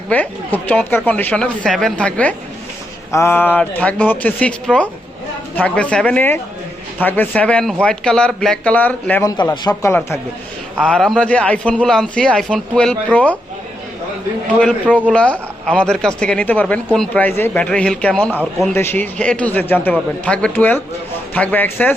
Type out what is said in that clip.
খুব চমৎকার কন্ডিশনের 7 থাকবে, আর থাকবে হচ্ছে 6 প্রো থাকবে, 7a থাকবে, 7 white colour, black colour, lemon colour, সব কালার থাকবে। আর আমরা যে আইফোনগুলো আনছি, আইফোন 12 প্রো, 12 প্রোগুলো আমাদের কাছ থেকে নিতে পারবেন। কোন প্রাইজে, ব্যাটারি হেলথ কেমন আর কোন দেশি, A to Z জানতে পারবেন। থাকবে 12, থাকবে এক্সএস।